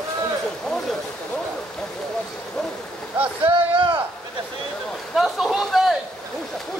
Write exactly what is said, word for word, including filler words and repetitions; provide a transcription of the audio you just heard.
A senha! Nelson Rubens! Puxa, puxa!